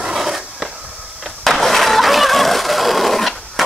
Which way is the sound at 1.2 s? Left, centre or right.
Centre.